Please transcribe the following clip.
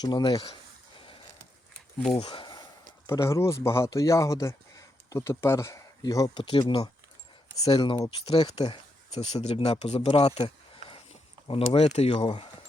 Що на них був перегруз, багато ягоди, то тепер його потрібно сильно обстригти, це все дрібне позабирати, оновити його.